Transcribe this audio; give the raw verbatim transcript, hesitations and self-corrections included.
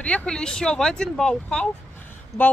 Приехали еще в один Баухауф.